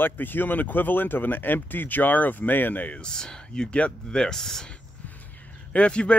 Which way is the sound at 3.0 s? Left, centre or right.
Centre.